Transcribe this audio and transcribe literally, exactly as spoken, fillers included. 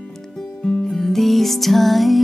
In these times.